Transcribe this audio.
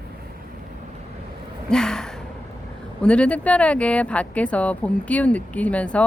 오늘은 특별하게 밖에서 봄 기운 느끼면서.